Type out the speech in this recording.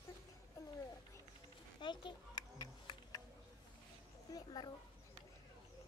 Ini baru.